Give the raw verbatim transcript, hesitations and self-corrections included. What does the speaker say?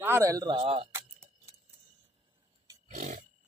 ಯಾರು ಎಲ್ರ?